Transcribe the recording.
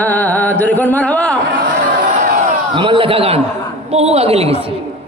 জোরে কোন মারহাবা। আমার লেখা গান বহু আগে লিখেছি।